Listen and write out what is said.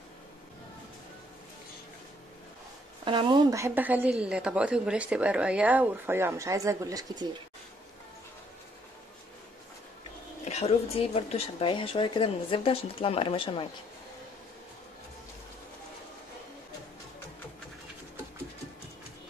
أنا عموما بحب اخلي طبقات الجلاش تبقى رقيقه ورفيعه، مش عايزه جلاش كتير. الحروف دي برضو شبعيها شوية كده من الزبدة عشان تطلع مقرمشه معاكي.